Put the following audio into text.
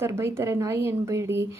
ಬೈತಾರೆ, ನಾಯಿ ಅನ್ಬೇಡಿ.